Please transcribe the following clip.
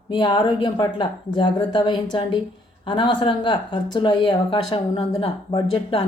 మీ ఆరోగ్యం పట్ల జాగ్రత్త వహించండి. అనవసరంగా ఖర్చులు అయ్యే అవకాశం ఉన్నందున బడ్జెట్ ప్లాన్.